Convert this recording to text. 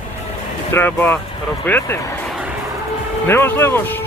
І треба робити. Неважливо,